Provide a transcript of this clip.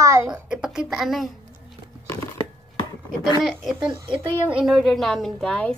Ipakita ano eh. Ito yung in-order namin, guys.